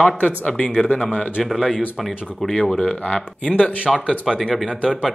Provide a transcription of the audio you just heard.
Shortcuts அப்படிங்கிறது நம்ம ஜென்ரலாக யூஸ் பண்ணிட்டு இருக்கக்கூடிய ஒரு ஆப். இந்த ஷார்ட்கட்ஸ் பார்த்தீங்க அப்படின்னா தேர்ட் பார்ட்டி